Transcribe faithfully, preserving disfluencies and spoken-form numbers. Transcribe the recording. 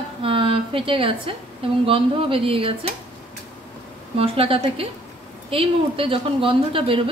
ফেটে গেছে এবং গন্ধও বেরিয়ে গেছে মশলাটা থেকে। এই মুহূর্তে যখন গন্ধটা বেরোবে।